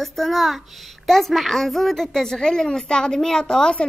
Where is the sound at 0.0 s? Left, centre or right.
Centre.